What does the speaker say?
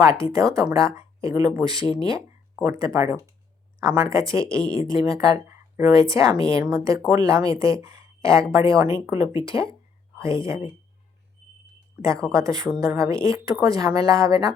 বাটিতেও তোমরা এগুলো বসিয়ে নিয়ে করতে পারো। আমার কাছে এই ইডলি মেকার রয়েছে, আমি এর মধ্যে করলাম, এতে একবারে অনেকগুলো পিঠে হয়ে যাবে। দেখো কত সুন্দরভাবে, একটুকু ঝামেলা হবে না।